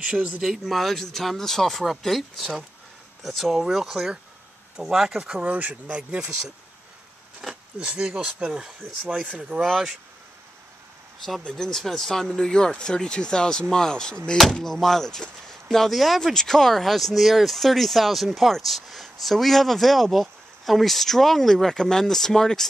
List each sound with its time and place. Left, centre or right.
0.4 s speech: centre
5.4 s speech: right
5.9 s speech: right
7.4 s a sound: centre
7.8 s speech: right
9.6 s speech: centre
11.2 s speech: centre